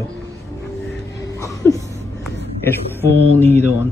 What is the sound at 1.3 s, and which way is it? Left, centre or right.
Music, centre.